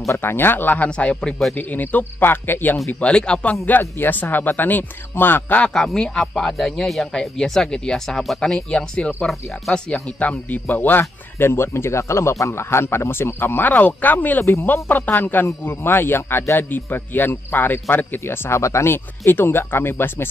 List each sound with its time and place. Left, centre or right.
0.0 s speech: left
0.8 s speech: centre
1.5 s speech: left
2.9 s speech: centre
4.0 s speech: left
5.6 s speech: centre; by 14.4 s left
14.4 s speech: left
14.7 s speech: left